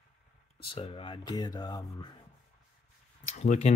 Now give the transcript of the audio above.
So I did look.